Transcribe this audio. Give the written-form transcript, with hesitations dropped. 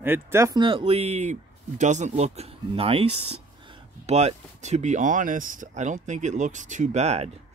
It definitely doesn't look nice, but to be honest, I don't think it looks too bad.